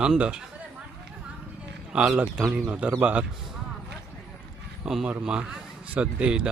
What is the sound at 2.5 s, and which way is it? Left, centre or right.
Speech, centre.